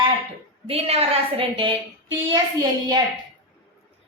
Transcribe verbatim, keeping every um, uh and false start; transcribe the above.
దీన్ని ఎవరు రాశారంటే టిఎస్ ఎలియట్.